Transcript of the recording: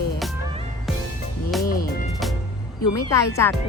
นี่ อยู่ไม่ไกลจาก